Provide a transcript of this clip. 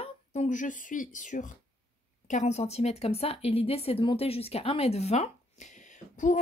Donc je suis sur 40 cm comme ça et l'idée c'est de monter jusqu'à 1,20 m pour